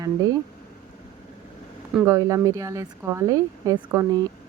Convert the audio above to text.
అండి. ఇంకో ఇలా మిరియాలు వేసుకోవాలి. వేసుకొని.